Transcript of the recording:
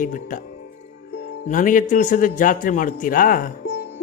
ಬಿಟ್ಟ. ನನಗೆ ತಿಳಿಸದೆ ಜಾತ್ರೆ ಮಾಡುತ್ತೀರಾ?